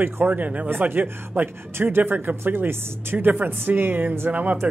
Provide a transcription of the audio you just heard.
Corgan. It was like two different, completely two different scenes, and I'm up there.